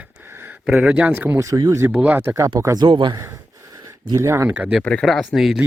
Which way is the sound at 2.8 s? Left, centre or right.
Right.